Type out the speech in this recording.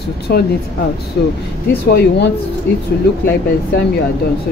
To turn it out. So this is what you want it to look like by the time you are done. So.